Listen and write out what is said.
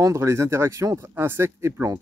Les interactions entre insectes et plantes.